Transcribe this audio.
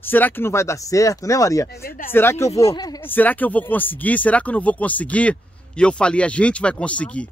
Será que não vai dar certo, né, Maria? É verdade. Será que eu vou conseguir? Será que eu não vou conseguir? E eu falei, a gente vai conseguir.